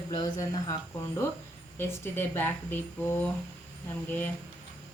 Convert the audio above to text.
ಬ್ಲೌಸನ್ನು ಹಾಕ್ಕೊಂಡು ಎಷ್ಟಿದೆ back deep ನಮಗೆ?